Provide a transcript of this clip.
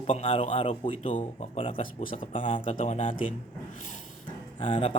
Pang araw-araw po ito, pampalakas po sa pangangatawan natin.